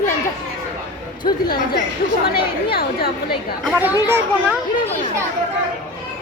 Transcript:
ছবি দিলাম, যাও টুকু মানে নিয়ে আও, যাও বলে। আমার ভিড়াইবো না।